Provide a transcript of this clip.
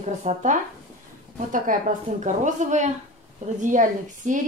Красота. Вот такая простынка розовая. Пододеяльник серый.